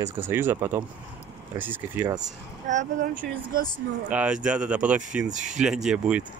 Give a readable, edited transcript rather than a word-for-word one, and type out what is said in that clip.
Советского Союза, а потом Российская Федерация. А потом через год снова. А, да-да-да, потом Финляндия будет.